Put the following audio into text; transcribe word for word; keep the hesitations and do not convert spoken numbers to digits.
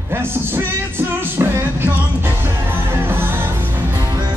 Es ist viel zu spät, komm, gib mir deine Hand.